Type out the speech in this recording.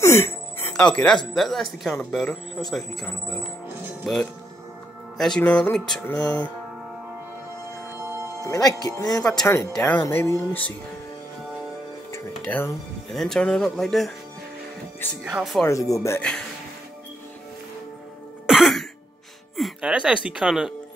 Okay, that's actually kind of better. That's actually kind of better. But as you know, let me turn. No, I mean, I get, man, if I turn it down, maybe. Let me see. Turn it down and then turn it up like that. Let me see, how far does it go back? Now, that's actually kind of.